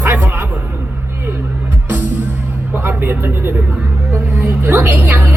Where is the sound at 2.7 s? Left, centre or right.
Right.